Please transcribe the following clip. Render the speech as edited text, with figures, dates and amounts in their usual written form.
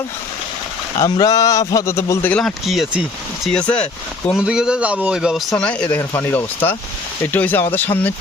আমরা আপাতত বলতে গেলে আটকি আছি, ঠিক আছে, কোনো দিকে যে যাবো ওই ব্যবস্থা নাই। এ দেখেন পানির অবস্থা, এটা হচ্ছে আমাদের সামনে।